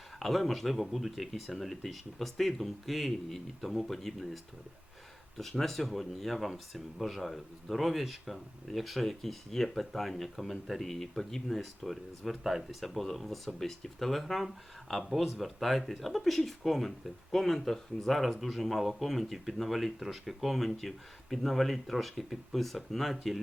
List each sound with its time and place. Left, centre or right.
0.2 s speech: centre
5.4 s speech: centre